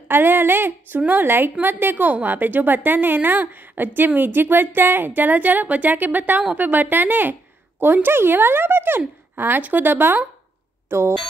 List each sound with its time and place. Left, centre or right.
0.1 s a woman's voice: right